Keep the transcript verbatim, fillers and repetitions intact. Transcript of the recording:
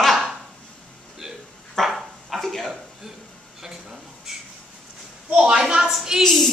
Blue. Right, off you go. Oh, thank you very much. Why, that's easy.